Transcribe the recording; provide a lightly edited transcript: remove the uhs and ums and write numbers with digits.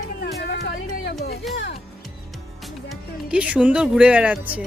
কি সুন্দর ঘুরে বেড়াচ্ছে।